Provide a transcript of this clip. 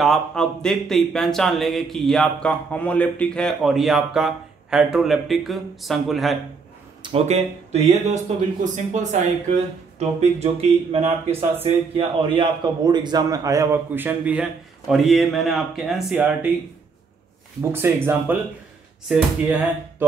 आप अब देखते ही पहचान लेंगे कि ये आपका होमोलेप्टिक है और ये आपका हेटेरोलेप्टिक संकुल है। ओके, तो ये दोस्तों बिल्कुल सिंपल सा एक टॉपिक जो कि मैंने आपके साथ शेयर किया, और ये आपका बोर्ड एग्जाम में आया हुआ क्वेश्चन भी है, और ये मैंने आपके NCERT book से एग्जाम्पल शेयर किया है। तो।